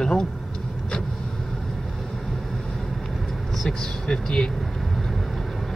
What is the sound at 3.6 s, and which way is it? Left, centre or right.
Speech, centre.